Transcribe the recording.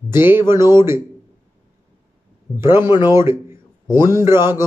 தேவனோடு பிரம்மனோடு ஒன்றாகும்.